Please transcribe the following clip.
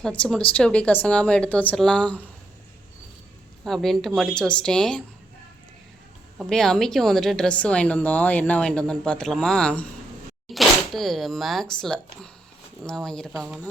தச்சு முடிச்சுட்டு அப்படியே கசங்காமல் எடுத்து வச்சிடலாம் அப்படின்ட்டு மடித்து வச்சிட்டேன். அப்படியே அம்மிக்கும் வந்துட்டு ட்ரெஸ்ஸு வாங்கிட்டு வந்தோம். என்ன வாங்கிட்டு வந்தோம்னு பார்த்துடலாமா? அம்மிக்கு வந்துட்டு மேக்ஸில் என்ன வாங்கியிருக்காங்கன்னா.